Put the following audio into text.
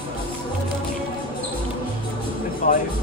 Five.